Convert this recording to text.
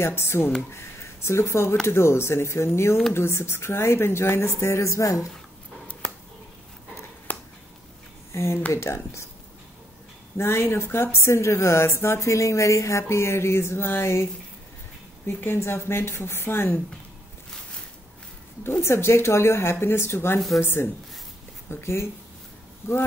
Up soon. So look forward to those. And if you're new, do subscribe and join us there as well. And we're done. Nine of Cups in reverse. Not feeling very happy, Aries. Why? Weekends are meant for fun. Don't subject all your happiness to one person. Okay? Go